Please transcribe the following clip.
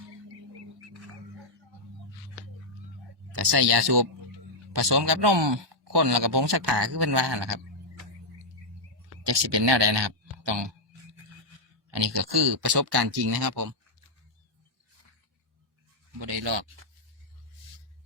ก็ใส่ยาสูบ ผสมกับนมข้นแล้วก็ผงซักผ้าคือเพิ่นว่าล่ะครับ จักสิเป็นแนวใดนะครับต้อง อันนี้ก็คือประสบการณ์จริงนะครับผม บ่ได้ลอก